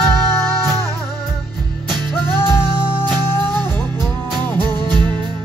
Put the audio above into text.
Oh.